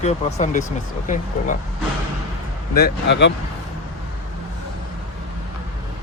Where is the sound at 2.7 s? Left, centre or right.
Left.